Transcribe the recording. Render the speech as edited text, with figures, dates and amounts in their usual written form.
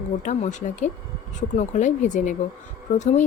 গোটা মশলাকে শুকনো খোলায় ভেজে নেব। প্রথমেই।